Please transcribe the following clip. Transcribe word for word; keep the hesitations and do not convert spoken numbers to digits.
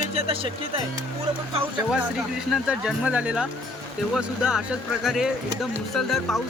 याची आता शक्यता आहे. पूर पण पाहू जेव्हा श्रीकृष्णांचा जन्म झालेला तेव्हा सुद्धा अशाच प्रकारे एकदम मुसळधार पाऊस.